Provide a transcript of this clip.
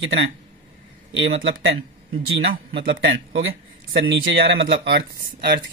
कितना है, ए मतलब 10, जी ना मतलब 10, हो गया। सर नीचे जा रहा है मतलब अर्थ।